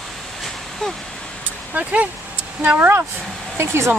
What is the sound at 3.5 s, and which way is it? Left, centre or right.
Speech, right.